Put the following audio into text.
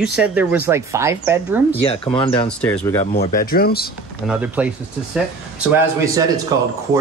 You said there was like 5 bedrooms? Yeah, come on downstairs. We got more bedrooms and other places to sit. So as we said, it's called.